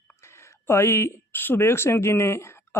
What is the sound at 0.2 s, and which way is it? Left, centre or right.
Speech, left.